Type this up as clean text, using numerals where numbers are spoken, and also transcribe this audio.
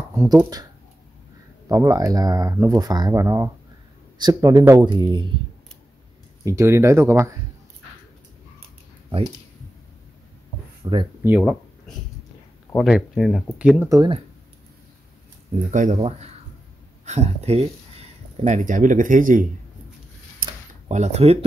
Không tốt. Tóm lại là nó vừa phải và nó sức nó đến đâu thì mình chơi đến đấy thôi các bác. Đấy, rệp nhiều lắm, có rệp nên là có kiến nó tới này, nửa cây rồi các bác. Thế cái này thì chả biết là cái thế gì, gọi là thuế.